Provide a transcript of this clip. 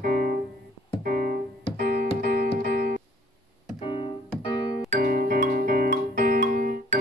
(no speech)